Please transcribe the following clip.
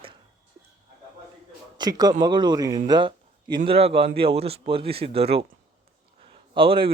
ಚಿಕ್ಕಮಗಳೂರಿನಿಂದ ಇಂದಿರಾ ಗಾಂಧಿ ಅವರು ಸ್ಪರ್ಧಿಸಿದ್ದರು. ಅವರ.